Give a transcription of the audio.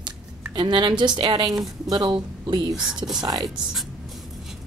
And then I'm just adding little leaves to the sides.